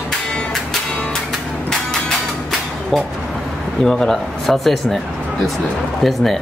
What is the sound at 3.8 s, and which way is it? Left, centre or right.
Speech, centre.